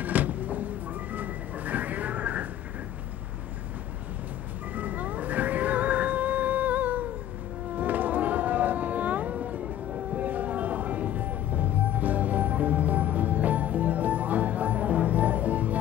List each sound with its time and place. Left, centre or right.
0.0 s a sound: right
4.7 s music: right
7.7 s cat: right
10.1 s music: right